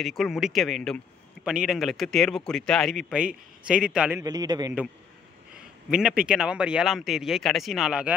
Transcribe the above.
தேதிக்குள் முடிக்க வேண்டும். பணியிடங்களுக்கு தேர்வு குறித்த அறிவிப்பை செய்தித்தாளில் வெளியிட வேண்டும். விண்ணப்பிக்க நவம்பர் 7ஆம் தேதியை கடைசி நாளாக.